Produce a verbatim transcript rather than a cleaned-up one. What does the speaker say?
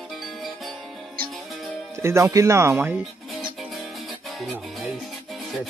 Vocês dão um quilo não, mas... Não, mas...